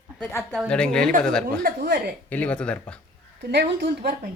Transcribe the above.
ಅತ್ತ. ನಡೆ ಎಲ್ಲಿ ಬರ್ತದರ್ಪ? ಉಂಡ ತೂವರೆ. ಎಲ್ಲಿ ಬರ್ತದರ್ಪ? ಉಂಟು ಉಂಟು ಬರ್ಪಂಡಿ.